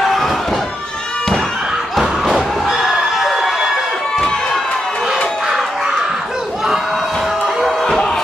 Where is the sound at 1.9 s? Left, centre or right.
Centre.